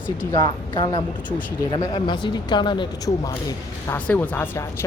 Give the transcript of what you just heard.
City ကကမ်းလှမ်းမှုတချို့ရှိတယ်။ဒါပေမဲ့ Man City ကမ်းလှမ်းတဲ့တချို့မှာလည်းဒါစိတ်ဝင်စားစရာအချက်